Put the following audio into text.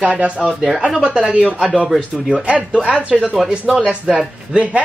Kadas out there, ano ba talaga yung Adober Studio? And to answer that one is no less than the head